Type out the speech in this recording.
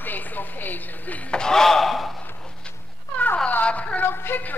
This occasion. Ah, Colonel Pickering.